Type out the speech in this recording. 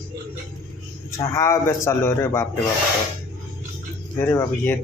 अच्छा, हा अभ्यास चालू आहे. अरे बापरे बाप, अरे बाप, हे.